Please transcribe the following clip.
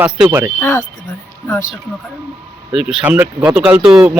আসতেও পারে। হ্যাঁ, আসতে পারে, না আসার কোনো কারণ নেই। সামনে গতকাল তো।